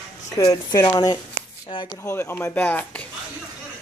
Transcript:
could fit on it, and I could hold it on my back.